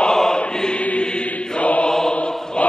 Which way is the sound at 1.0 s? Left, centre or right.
Left.